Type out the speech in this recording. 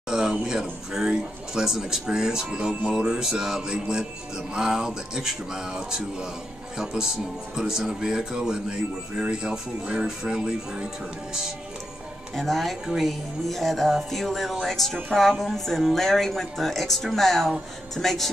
We had a very pleasant experience with Okmotors. They went the mile, the extra mile to help us and put us in a vehicle, and they were very helpful, very friendly, very courteous. And I agree. We had a few little extra problems, and Larry went the extra mile to make sure.